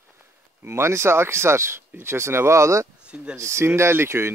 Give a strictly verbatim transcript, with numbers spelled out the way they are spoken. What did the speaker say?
Manisa Akhisar ilçesine bağlı Sindelli, Sindelli köyünde.